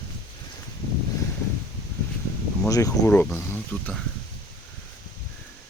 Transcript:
Може, і хвороби. Ну тут.